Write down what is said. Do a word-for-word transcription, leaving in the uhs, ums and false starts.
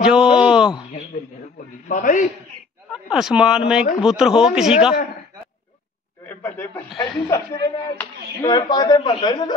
जो आसमान में कबूतर हो किसी का।